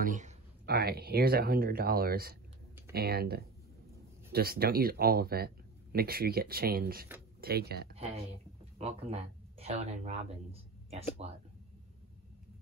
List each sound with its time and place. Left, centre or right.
0.0 s speech: right
7.9 s speech: right